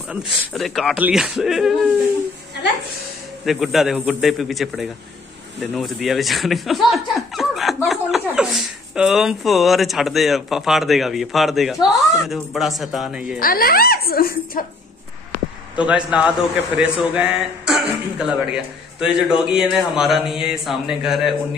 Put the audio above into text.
अरे काट लिया। देख गुड्डा, देखो गुड्डे पे पीछे पड़ेगा। दे नोच दिया बेचारे। अरे छाड़ दे, फाड़ देगा अभी, फाड़ देगा। देखो बड़ा शैतान है ये। तो गाइस नहा धो के फ्रेश हो गए हैं, गला बैठ गया। तो ये जो डॉगी है ना हमारा नहीं है, ये सामने घर है।